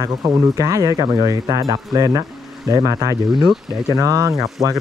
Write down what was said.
Cũng không nuôi cá vậy đó cả mọi người, người ta đập lên đó để mà ta giữ nước để cho nó ngập qua.